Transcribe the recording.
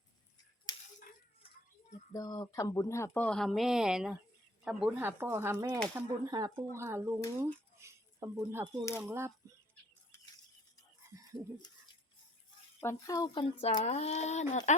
เก็บดอก ทำบุญหาป้อหาแม่นะ ทำบุญหาป้อหาแม่ ทำบุญหาปู่หาลุง ทำบุญหาผู้ล่วงลับ วันเข้าพรรษานะ